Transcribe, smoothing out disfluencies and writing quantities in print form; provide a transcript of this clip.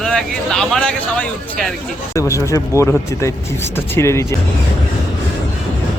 আগে আমার আগে সবাই উঠছে আর কি। বসে বসে বোর হচ্ছে, তাই চিপসটা ছিঁড়ে নিচে।